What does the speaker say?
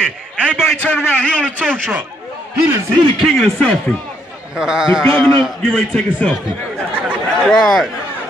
Everybody turn around. He on the tow truck. He the king of the selfie. The governor, get ready to take a selfie. Right.